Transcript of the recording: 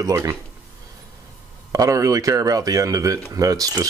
Looking. I don't really care about the end of it. That's just